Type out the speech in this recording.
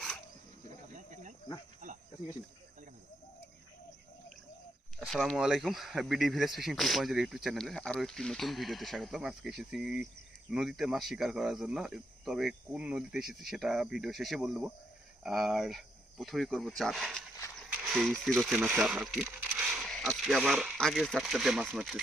না, আসসালামু আলাইকুম, BD village fishing 2.0 YouTube চ্যানেলের আরও একটি নতুন ভিডিওতে স্বাগতম। আজকে এসেছি নদীতে মাছ শিকার করার জন্য, তবে কোন নদীতে এসেছি সেটা ভিডিও শেষে বলে দেবো। আর প্রথমেই করবো চার, সেই চিরচেনা চার আর কি। আজকে আবার আগের চারটাতে মাছ মারতেছি।